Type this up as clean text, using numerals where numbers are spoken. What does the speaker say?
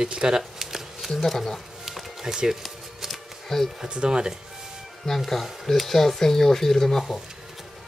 デッキから。死んだかな。回収。はい。発動まで。なんか列車専用フィールド魔法。